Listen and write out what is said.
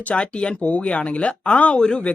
chat ചെയ്യാൻ പോവുകയാണെങ്കിൽ ആ ഒരു